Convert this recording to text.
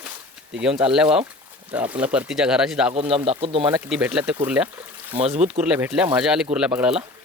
ती घेऊन चालल्या भाव. तर आपलं परतीच्या घराशी दाखवून जाऊन दाखवतो तुम्हाला किती भेटल्या ते कुर्ल्या. मजबूत कुर्ल्या भेटल्या, माझ्या आली कुर्ल्या पकडायला.